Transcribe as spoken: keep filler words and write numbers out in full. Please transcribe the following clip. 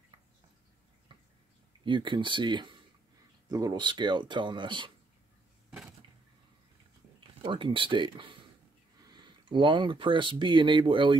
You can see the little scale telling us working state. Long press B, enable L E